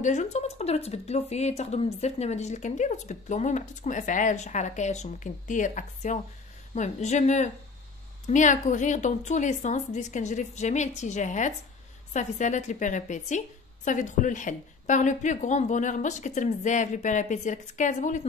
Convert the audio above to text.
نتوما تقدروا تبدلوا فيه، تاخذوا من بزاف النماذج اللي كندير وتبدلوا. المهم عطيتكم أفعال، شي حركات ممكن دير اكسيون. المهم je me mis à courir dans tous les sens، بديت كنجري في جميع الاتجاهات. صافي سالات les péripéties، صافي دخلوا الحل. Par le plus grand bonheur، ماشي كثر بزاف les péripéties، راك كاتبه وليت.